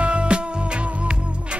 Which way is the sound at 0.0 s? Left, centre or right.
Right.